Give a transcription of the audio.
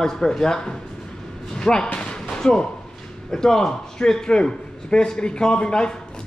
Nice bit, yeah. Right, so Adarne, straight through. So basically carving knife.